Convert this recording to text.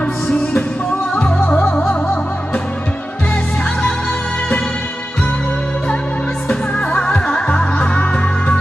싶어 내 사랑을 꼭 살아.